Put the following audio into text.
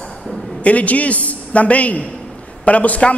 Ele diz também para buscarmos